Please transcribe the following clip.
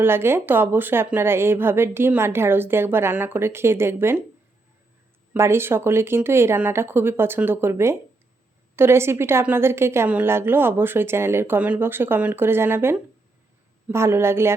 লাগে। তো অবশ্যই আপনারা এইভাবে ডিম আর ঢ্যাঁড়স দিয়ে একবার রান্না করে খেয়ে দেখবেন, বাড়ির সকলে কিন্তু এই রান্নাটা খুবই পছন্দ করবে। তো রেসিপিটা আপনাদেরকে কেমন লাগলো অবশ্যই চ্যানেলের কমেন্ট বক্সে কমেন্ট করে জানাবেন। ভালো লাগলে।